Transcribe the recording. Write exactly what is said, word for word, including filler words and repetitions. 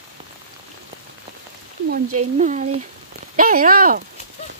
Ngon vậy mà đi. Đây đâu.